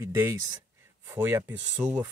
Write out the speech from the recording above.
Rapidez foi a pessoa.